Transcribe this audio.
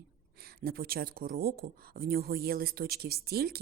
На початку року в нього є листочків стільки,